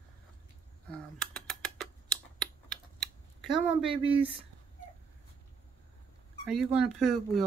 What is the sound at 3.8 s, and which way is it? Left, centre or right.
Speech, centre.